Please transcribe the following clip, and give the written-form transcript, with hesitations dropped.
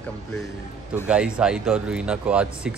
Complete. तो guys आइद और रुइना को आज 6